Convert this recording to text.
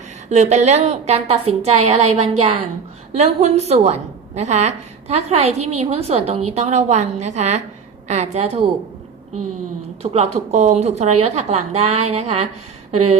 หรือเป็นเรื่องการตัดสินใจอะไรบางอย่าง เรื่องหุ้นส่วนนะคะ ถ้าใครที่มีหุ้นส่วนตรงนี้ต้องระวังนะคะ อาจจะถูกหลอกถูกโกง ถูกทรยศหักหลังได้นะคะ หรือ